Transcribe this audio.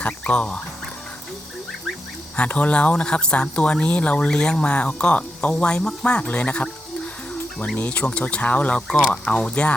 ครับก็ ห่านโทเล้านะครับ3ตัวนี้เราเลี้ยงมาก็โตไวมากๆเลยนะครับ วันนี้ช่วงเช้าๆเราก็เอาหญ้า